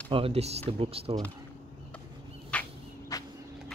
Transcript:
Oh, this is the bookstore.